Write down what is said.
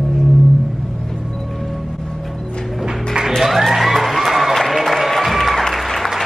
Yeah.